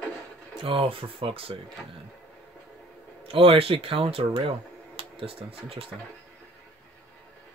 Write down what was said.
Oh, for fuck's sake, man. Oh, it actually counts a rail distance. Interesting.